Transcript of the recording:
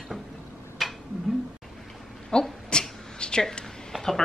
Oh, stripped.